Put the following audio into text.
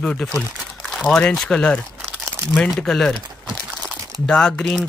Beautiful orange colour, mint colour, dark green.